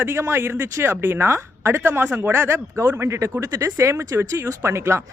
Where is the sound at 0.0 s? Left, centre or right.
Right.